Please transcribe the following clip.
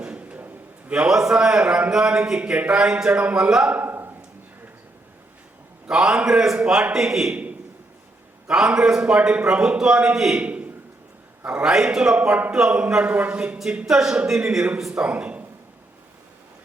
వ్యవసాయ రంగానికి కేటాయించడం వల్ల కాంగ్రెస్ పార్టీకి, కాంగ్రెస్ పార్టీ ప్రభుత్వానికి రైతుల పట్ల ఉన్నటువంటి చిత్తశుద్ధిని నిరూపిస్తూ ఉంది.